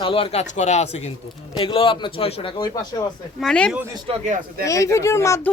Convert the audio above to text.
সালোয়ার কাজ করা আছে কিন্তু, এগুলো আপনার 600 টাকা। ওই পাশেও আছে, মানে হিউজ স্টকে আছে। এই ভিডিওর মাধ্যমে।